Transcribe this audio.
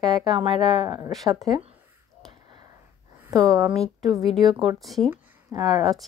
একা আমায়রার সাথে। তো আমি একটু ভিডিও করছি। আর আজকে।